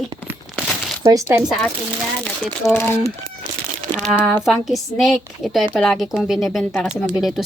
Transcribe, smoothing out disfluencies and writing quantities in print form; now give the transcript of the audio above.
First time sa akin yan. At itong Funky Snake. Ito ay palagi kong binebenta kasi mabili ito.